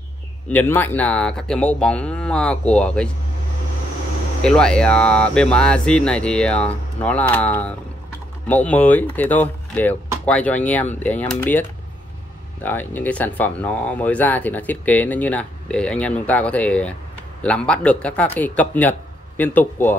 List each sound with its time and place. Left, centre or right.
0.5 s speech: centre
4.4 s speech: centre
12.6 s speech: centre